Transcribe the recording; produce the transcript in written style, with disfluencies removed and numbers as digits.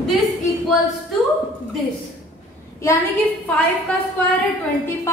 This equals to this, यानी कि 5 का स्क्वायर है 25।